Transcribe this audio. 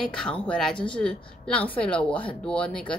扛回来，真是浪费了我很多那个。